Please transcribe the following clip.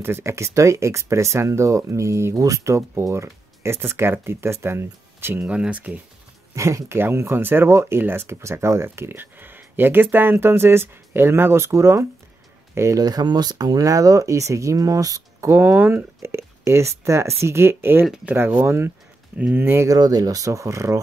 Entonces aquí estoy expresando mi gusto por estas cartitas tan chingonas que aún conservo y las que pues acabo de adquirir. Y aquí está entonces el Mago Oscuro. Lo dejamos a un lado y seguimos con esta. Sigue el dragón negro de los ojos rojos.